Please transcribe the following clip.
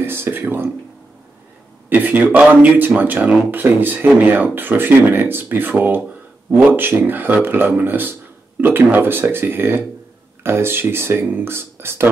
This if you want. If you are new to my channel, please hear me out for a few minutes before watching Herpolonus, looking rather sexy here, as she sings A Star